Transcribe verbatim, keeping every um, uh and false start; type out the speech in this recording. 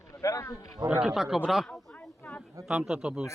Rakieta Kobra. Tamto to był.